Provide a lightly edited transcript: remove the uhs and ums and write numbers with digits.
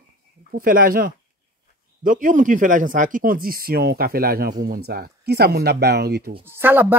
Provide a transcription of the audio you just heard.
Pou fè lajan. Donk, yon moun ki vin fè lajan sa a, ki kondisyon ou ka fè lajan pou moun sa a? Kisa moun nan ap bay an retou? Sa l ap bay.